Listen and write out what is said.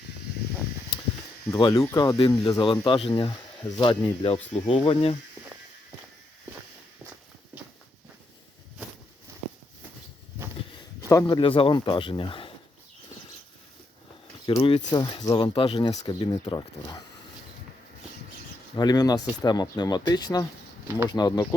Два люка, один для завантаження, задній для обслуговування. Штанга для завантаження. Керується завантаження з кабіни трактора. Гальмівна система пневматична, можна.